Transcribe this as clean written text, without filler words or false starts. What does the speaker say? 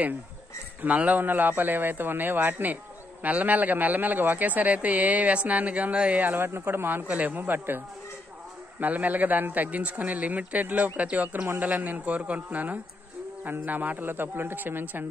మనలో ఉన్న లోపాలు ఏవైతే ఉన్నాయో వాటిని మెల్లమెల్లగా మెల్లమెల్లగా ఒకేసారి అయితే ఏ వ్యసనాన్ని కూడా ఏ అలవాటును కూడా మానుకోలేము. బట్ మెల్లమెల్లగా దాన్ని తగ్గించుకొని లిమిటెడ్లో ప్రతి ఒక్కరు ఉండాలని నేను కోరుకుంటున్నాను. అండ్ నా మాటల్లో తప్పులుంటే క్షమించండి.